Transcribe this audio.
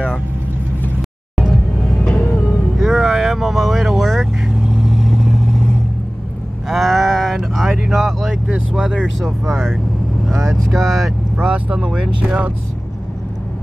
Here I am on my way to work, and I do not like this weather so far. It's got frost on the windshields.